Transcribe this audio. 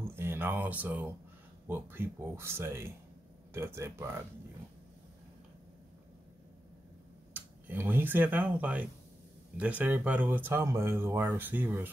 And also what people say, does that bother you? And when he said that, I was like, that's everybody was talking about is the wide receivers.